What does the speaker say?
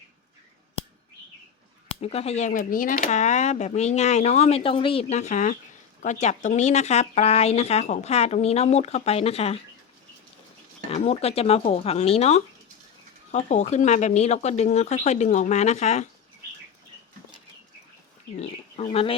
มันก็ทะแยงแบบนี้นะคะ แบบง่ายๆเนาะไม่ต้องรีดนะคะ ก็จับตรงนี้นะคะ ปลายนะคะของผ้าตรงนี้เนาะมุดเข้าไปนะคะ มุดก็จะมาโผล่ฝั่งนี้เนาะ พอโผล่ขึ้นมาแบบนี้เราก็ดึงค่อยๆดึงออกมานะคะ นี่ออกมาแล